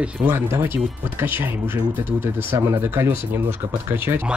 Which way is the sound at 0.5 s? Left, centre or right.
Right.